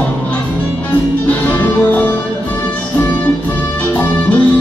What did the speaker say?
The words.